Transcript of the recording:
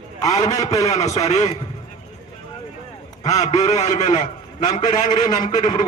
ಆಲ್ಮೇಲ್ ಪೈಲ್ವಾನ, ಸಾರಿ. ಹಾ, ಬೀರು ಆಲ್ಮೇಲ. ನಮ್ ಕಡೆ ಹೆಂಗ್ರಿ? ನಮ್ ಕಡೆ ಹುಡುಗ.